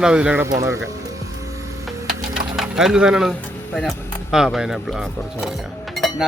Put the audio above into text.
ഇതിലൂടെ പോണവരൊക്കെ. അതെന്ത് സാധനമാണ്? പൈനാപ്പിൾ. ആ, പൈനാപ്പിൾ. ആ, കുറച്ച് മതി. ആ.